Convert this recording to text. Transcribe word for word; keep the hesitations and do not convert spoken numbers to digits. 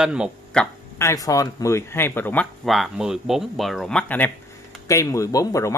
Lên một cặp iPhone mười hai Pro Max và mười bốn Pro Max anh em. Cây mười bốn Pro Max.